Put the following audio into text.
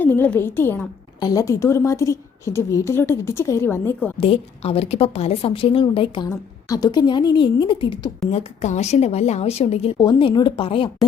നിങ്ങൾ വെയിറ്റ് ചെയ്യണം. അല്ലാതെ ഇതൊരുമാതിരി എന്റെ വീട്ടിലോട്ട് ഇടിച്ചു കയറി വന്നേക്കുവാ. ദേ അവർക്കിപ്പോ പല സംശയങ്ങളും ഉണ്ടായി കാണും. അതൊക്കെ ഞാൻ ഇനി എങ്ങനെ തിരുത്തും? നിങ്ങൾക്ക് കാശിന്റെ വല്ല ആവശ്യമുണ്ടെങ്കിൽ ഒന്ന് എന്നോട് പറയാം.